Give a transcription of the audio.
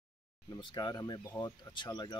नमस्कार, हमें बहुत अच्छा लगा।